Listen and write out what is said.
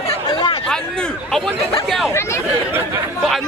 I knew. I wanted the girl. But I